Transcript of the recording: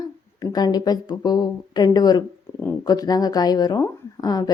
கண்டிப்பாக பூ ரெண்டு ஒரு கொத்து தாங்க காய் வரும்.